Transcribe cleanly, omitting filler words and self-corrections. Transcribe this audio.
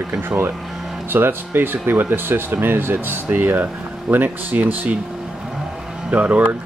Control it. So that's basically what this system is. It's the linuxcnc.org.